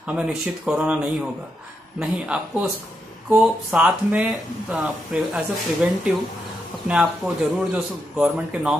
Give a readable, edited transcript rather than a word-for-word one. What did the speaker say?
हमें निश्चित कोरोना नहीं होगा। नहीं, आपको उसको साथ में as a preventive अपने आप को जरूर जो गवर्नमेंट के नॉर्म।